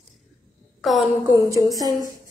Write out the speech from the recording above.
Con cùng chúng sanh.